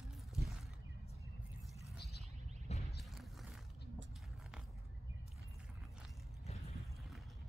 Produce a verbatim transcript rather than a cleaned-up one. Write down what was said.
(no speech)